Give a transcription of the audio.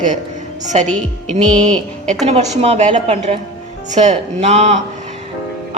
சரி, நீ எத்தனை வருஷமாக வேலை பண்ணுற? சார், நான்.